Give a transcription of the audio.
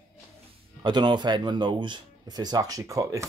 I don't know if anyone knows if it's actually if